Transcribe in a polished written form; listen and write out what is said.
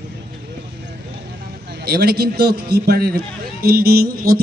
এবারে কিন্তু কিপারের ফিল্ডিং অতি।